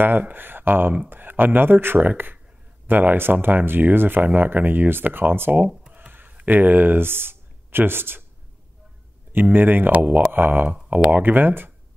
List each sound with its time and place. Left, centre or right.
0.0 s speech: right
5.9 s a sound: right
9.3 s speech: right